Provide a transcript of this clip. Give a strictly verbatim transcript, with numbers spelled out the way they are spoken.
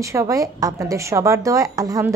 সবাই? আপনাদের সবার দোয়ায় আলহামদুলিল্লাহ।